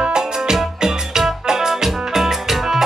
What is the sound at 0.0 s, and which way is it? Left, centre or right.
Music, right.